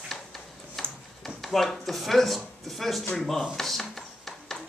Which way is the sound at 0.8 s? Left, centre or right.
Centre.